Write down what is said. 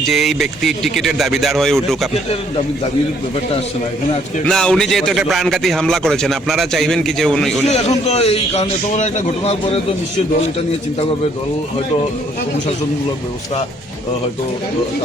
যে এই ব্যক্তি টিকিটের দাবিদার হয়ে উঠুক? টিকিটের দাবির ব্যাপারটা আসছে না এখানে আজকে। না, উনি যেহেতু একটা প্রাণঘাতী হামলা করেছেন, আপনারা চাইবেন কি যে উনি নিশ্চয়ই এখন তো এই কারণে এত বড় একটা ঘটনার পরে তো নিশ্চয়ই দল এটা নিয়ে চিন্তা করবে। দল হয়তো অনুশাসনমূলক ব্যবস্থা হয়তো।